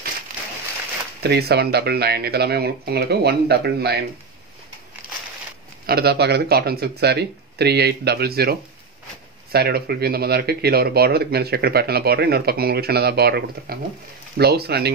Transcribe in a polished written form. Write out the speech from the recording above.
3799. இதெல்லாமே உங்களுக்கு 199. அடுத்ததாக பார்க்குறது cotton silk saree 3800. சாரியோட ஃபுல் வியூ இந்த மாதிரி தான் இருக்குது. கீழே ஒரு பார்டர், அதுக்கு மேலே செக்கர் பேட்டர்னில் பார்டர், இன்னொரு பக்கம் உங்களுக்கு சின்னதாக பார்டர் கொடுத்துருக்காங்க. Blouse running.